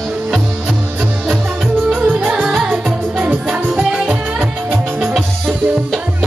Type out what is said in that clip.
Kakang kula demen sampeyan. Demen.